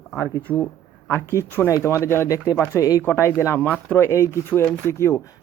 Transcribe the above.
আর কিচ্ছু নেই তোমাদের জন্য, দেখতেই পাচ্ছ এই কটাই দিলাম মাত্র, এই কিছু এমসিকিউ।